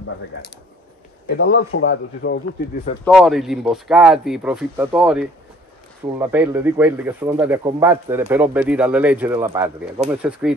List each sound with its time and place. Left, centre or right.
1.3 s speech: left
3.1 s speech: centre